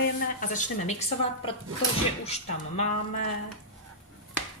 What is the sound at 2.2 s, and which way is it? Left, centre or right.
Speech, centre.